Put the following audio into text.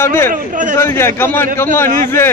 அப்படியே விட்டுறாதீங்க. Come on come on, easy.